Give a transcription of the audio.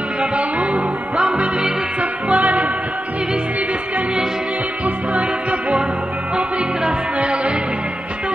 На балу вам бы двигаться в паре и вести бесконечный и пустой разговор. О, прекрасная леди, что